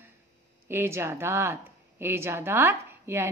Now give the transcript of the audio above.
एजादात। एजादात।